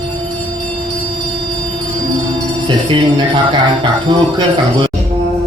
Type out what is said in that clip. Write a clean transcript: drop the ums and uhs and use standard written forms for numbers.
เสร็จสิ้นนะครับการปักธูปเครื่องสังเวย